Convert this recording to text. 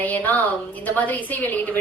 ஏன்னா இந்த மாதிரி இசை வெளியீட்டு.